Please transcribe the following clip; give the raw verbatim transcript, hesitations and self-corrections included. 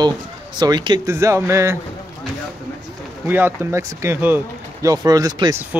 So he kicked us out, man. We out the Mexican hood. Yo, for real, this place is full.